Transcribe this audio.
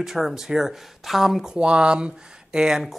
Terms here, Tom Quam and